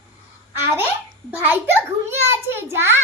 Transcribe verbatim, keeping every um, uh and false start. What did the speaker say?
আরে ভাই তো ঘুমিয়ে আছে, যা।